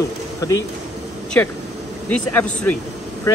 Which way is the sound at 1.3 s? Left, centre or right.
Centre.